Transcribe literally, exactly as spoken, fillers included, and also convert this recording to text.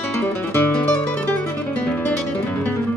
(no speech)